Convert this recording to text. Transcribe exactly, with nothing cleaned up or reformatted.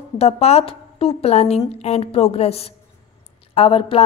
The path to planning and progress. Our plan.